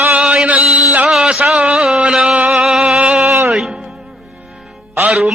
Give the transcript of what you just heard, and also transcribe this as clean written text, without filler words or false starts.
நல்லாசானாய்.